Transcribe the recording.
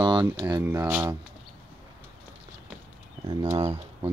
On and when